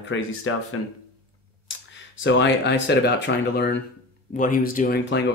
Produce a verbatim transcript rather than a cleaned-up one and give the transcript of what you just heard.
Crazy stuff. And so I, I set about trying to learn what he was doing, playing over.